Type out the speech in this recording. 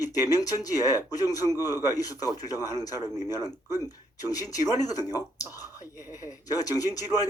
이 대명천지에 부정선거가 있었다고 주장하는 사람이면은 그건 정신질환이거든요. 아, 예. 제가 정신질환.